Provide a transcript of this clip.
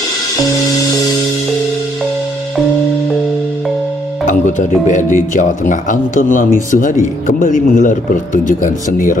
Anggota DPRD Jawa Tengah Anton Lami Suhadi kembali menggelar pertunjukan seni.